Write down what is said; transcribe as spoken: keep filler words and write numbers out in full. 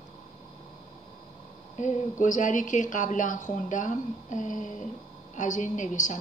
گذری که قبلا خوندم از این نویسنده.